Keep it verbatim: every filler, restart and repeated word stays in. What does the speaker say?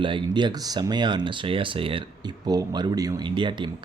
இந்தியாவுக்கு செம்மையாக ஆடின ஸ்ரேயாஸ் ஐயர் இப்போது மறுபடியும் இந்தியா டீமுக்கு.